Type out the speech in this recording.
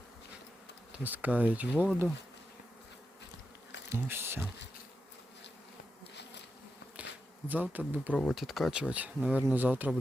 Таскають воду. І все. Завтра буду пробувати откачувати. Наверное, завтра.